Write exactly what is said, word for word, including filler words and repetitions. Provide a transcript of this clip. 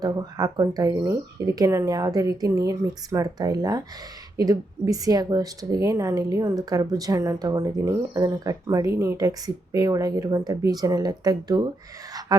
ತಗೊ ಹಾಕ್ಕೊತಾ ಇದ್ದೀನಿ. ಇದಕ್ಕೆ ನಾನು ಯಾವುದೇ ರೀತಿ ನೀರು ಮಿಕ್ಸ್ ಮಾಡ್ತಾಯಿಲ್ಲ. ಇದು ಬಿಸಿ ಆಗುವಷ್ಟೊತ್ತಿಗೆ ನಾನಿಲ್ಲಿ ಒಂದು ಕರ್ಬೂಜ ಹಣ್ಣನ್ನು ತೊಗೊಂಡಿದ್ದೀನಿ. ಅದನ್ನು ಕಟ್ ಮಾಡಿ ನೀಟಾಗಿ ಸಿಪ್ಪೆ ಒಳಗಿರುವಂಥ ಬೀಜನೆಲ್ಲ ತೆಗೆದು.